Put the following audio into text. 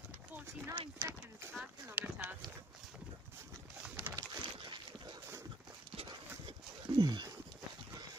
49 seconds per kilometer.